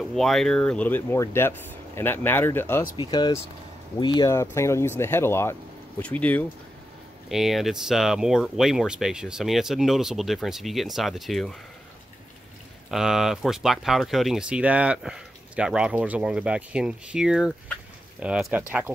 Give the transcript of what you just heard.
Wider, a little bit more depth, and that mattered to us because we plan on using the head a lot, which we do, and it's way more spacious. I mean, it's a noticeable difference if you get inside the two. Of course, black powder coating, you see that. It's got rod holders along the back in here. It's got tackle